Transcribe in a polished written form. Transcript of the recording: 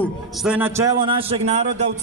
Što je načelo našeg naroda u